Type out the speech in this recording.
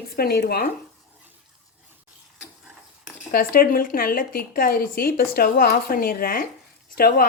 Mix பண்ணிடுவோம். Custard milk நல்லா திக் ஆயிருச்சு. இப்போ ஸ்டவ் ஆஃப் பண்ணிடுறேன். ஸ்டவ்.